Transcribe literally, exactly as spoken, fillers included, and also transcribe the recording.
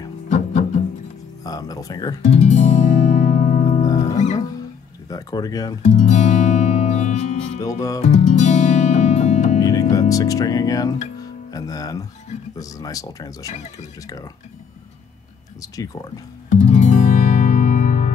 Uh, middle finger. And then do that chord again. Build up, muting that sixth string again, and then this is a nice little transition because you just go this G chord.